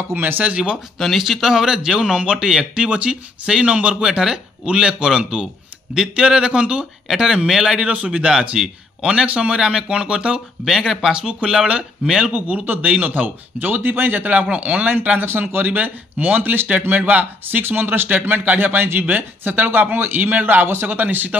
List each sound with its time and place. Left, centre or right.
0.1 s speech: right
0.4 s a man's voice: right
0.9 s a man's voice: centre; by 3.9 s right
3.9 s speech: centre
4.6 s speech: centre
7.9 s a man's voice: right
10.6 s speech: centre
12.3 s speech: right
15.1 s speech: right